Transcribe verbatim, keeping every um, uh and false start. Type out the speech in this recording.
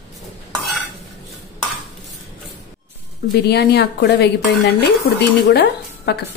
బిర్యానీ ఆకు కూడా వేగిపోయిందండి. ఇప్పుడు దీన్ని కూడా పక్కకు.